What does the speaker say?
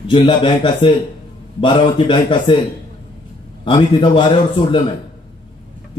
जिल्हा बँक असेल, बारामती बँक असेल, आम्ही तिथं वाऱ्यावर सोडलं नाही.